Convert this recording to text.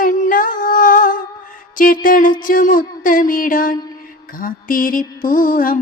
കണ്ണാ ചേർത്തണച്ചു മുത്തമിടാൻ കാത്തിരിപ്പൂ.